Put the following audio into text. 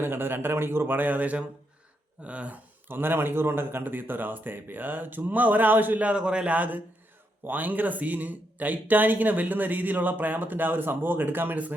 കണ്ടത്. 2.5 മണിക്കൂർ പടം ഏകദേശം 1.5 മണിക്കൂർ കൊണ്ടൊക്കെ കണ്ട് തീർത്ത ഒരു അവസ്ഥയായിപ്പോയി. ചുമ്മാ ഒരാവശ്യമില്ലാതെ കുറേ ലാഗ്, ഭയങ്കര സീന്, ടൈറ്റാനിക്കിനെ വെല്ലുന്ന രീതിയിലുള്ള പ്രേമത്തിന്റെ ആ ഒരു സംഭവമൊക്കെ എടുക്കാൻ വേണ്ടി.